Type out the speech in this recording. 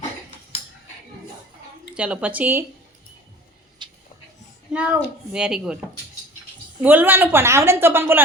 ચલો, પછી? 9. Very good. બોલવાનું પણ આવડે ને તો પણ બોલવાનું.